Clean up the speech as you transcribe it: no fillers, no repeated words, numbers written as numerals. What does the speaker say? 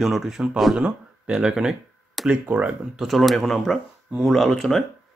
Notification পাওয়ার জন্য bell আইকনে click করে রাখবেন। তো চলুন এখন আমরা মূল আলোচনায়।